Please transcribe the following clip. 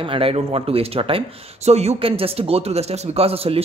And I don't want to waste your time. So you can just go through the steps because the solution